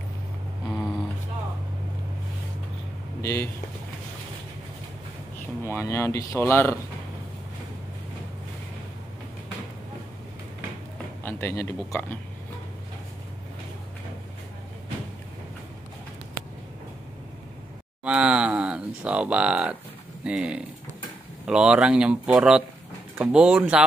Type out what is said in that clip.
Di semuanya di solar. Pantainya dibuka. Man, sobat. Nih, kalau orang nyemprot kebun.